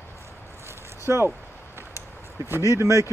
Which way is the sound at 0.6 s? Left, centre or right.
Right.